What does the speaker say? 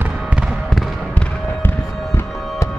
(no speech)